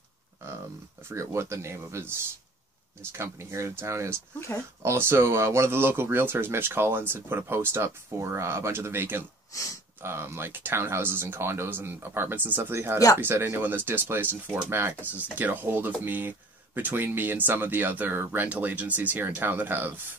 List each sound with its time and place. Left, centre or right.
1.0 s speech: right
9.5 s speech: left
10.0 s speech: right